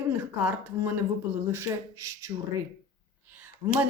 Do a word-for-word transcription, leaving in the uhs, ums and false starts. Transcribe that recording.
Карт в мене випали лише щури. В мене